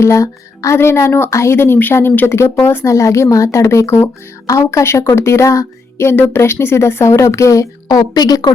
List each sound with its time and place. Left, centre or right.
0.0 s a woman's voice: left
2.9 s speech: left